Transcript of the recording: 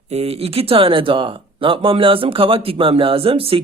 2 tane daha ne yapmam lazım? Kavak dikmem lazım.